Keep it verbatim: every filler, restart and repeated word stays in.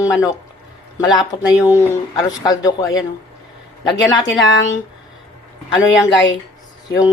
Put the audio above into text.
Manok. Malapot na yung arroz caldo ko. Ayan oh. Lagyan natin ng ano yan guys, yung